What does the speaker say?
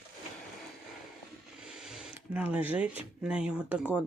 Вона лежить, в неї отако.